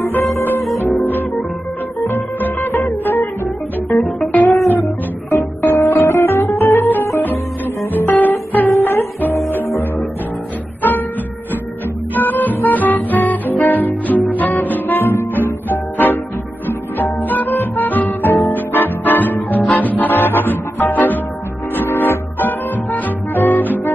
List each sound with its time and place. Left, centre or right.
2.0 s music: left
3.9 s music: centre
5.6 s music: left
6.0 s music: left
10.8 s music: left
12.2 s music: left